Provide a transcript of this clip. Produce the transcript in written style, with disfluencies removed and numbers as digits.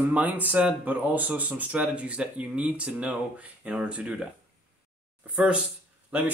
Mindset, but also some strategies that you need to know in order to do that. But first, let me